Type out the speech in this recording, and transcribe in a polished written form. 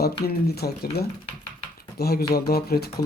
Sabitlenildiği takdirde daha güzel, daha pratik.